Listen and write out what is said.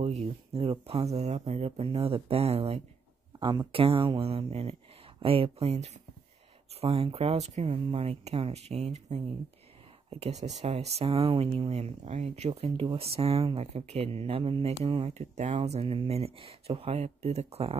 You little puzzle up and up another bag like I'm a cow when I'm in it. I hear planes flying, crowds screaming, money counters, change clinging. I guess that's how I sound when you in. I ain't joking, do I sound like I'm kidding? I've been making like 2,000 a minute, so high up through the clouds.